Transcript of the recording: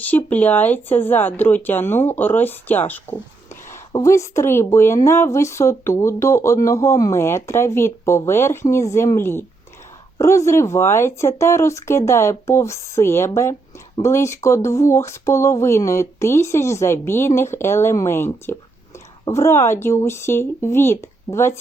Чіпляється за дротяну розтяжку. Вистрибує на висоту до 1 метра від поверхні землі. Розривається та розкидає повз себе близько 2,5 тисяч забійних елементів. В радіусі від